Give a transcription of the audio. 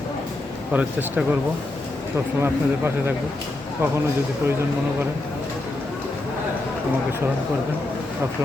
করার চেষ্টা করব। সবসময় আপনাদের পাশে থাকবো। কখনো যদি প্রয়োজন মনে করেন আমাকে স্মরণ করবেন। সবসময়।